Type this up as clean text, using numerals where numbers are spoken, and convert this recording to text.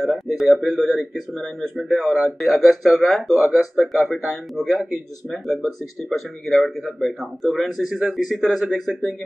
रहा है। अप्रैल 2021 में मेरा इन्वेस्टमेंट है और आज अगस्त चल रहा है, तो अगस्त तक काफी टाइम हो गया कि जिसमें लगभग 60% की गिरावट के साथ बैठा हूँ। तो फ्रेंड्स इसी तरह से देख सकते हैं कि।